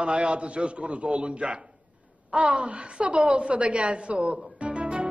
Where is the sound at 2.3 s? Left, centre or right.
Right.